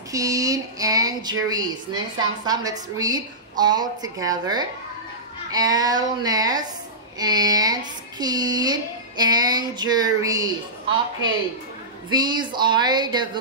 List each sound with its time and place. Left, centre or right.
0.1 s speech: centre
12.1 s speech: centre